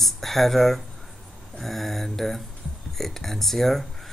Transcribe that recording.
Header, and it ends here.